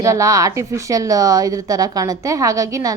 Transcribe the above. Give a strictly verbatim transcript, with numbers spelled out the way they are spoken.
ಇರಲ್ಲ, ಆರ್ಟಿಫಿಷಿಯಲ್ ಇದ್ರ ಥರ ಕಾಣುತ್ತೆ. ಹಾಗಾಗಿ ನಾನು.